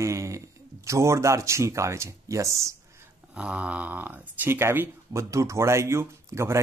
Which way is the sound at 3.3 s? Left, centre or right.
Centre.